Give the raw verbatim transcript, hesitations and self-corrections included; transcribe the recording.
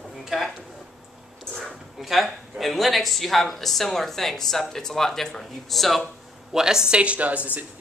Okay? Okay? Okay. In Linux, you have a similar thing, except it's a lot different. So what S S H does is it